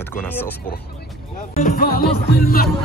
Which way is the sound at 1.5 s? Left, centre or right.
Left.